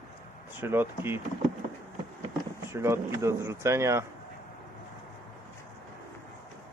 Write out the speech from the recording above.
Trzy lotki do zrzucenia.